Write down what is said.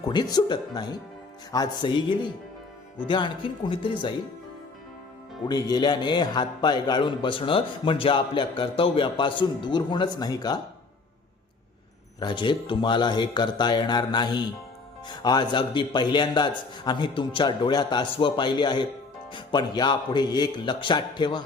कुणीच सुटत नाही. आज सई गेली, उद्या आणखीन कुणीतरी जाईल. कुणी गेल्याने हातपाय गाळून बसणं म्हणजे आपल्या कर्तव्यापासून दूर होणंच नाही का? राजे, तुम्हाला हे करता येणार नाही. आज अगदी पहिल्यांदाच आम्ही तुमच्या डोळ्यात आसवं पाहिले आहेत. पण यापुढे एक लक्षात ठेवा.